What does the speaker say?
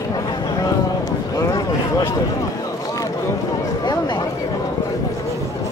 Evo me.